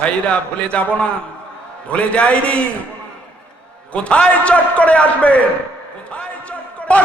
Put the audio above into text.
ভাইরা, ভুলে যাব না, ভুলে যাইনি। কোথায় চট করে আসবেন?